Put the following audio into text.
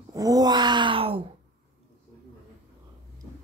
Wow.